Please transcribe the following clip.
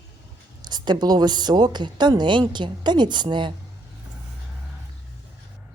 Стебло високе, тоненьке та міцне.